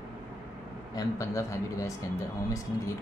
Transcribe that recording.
M15 5G device के अंदर home screen create.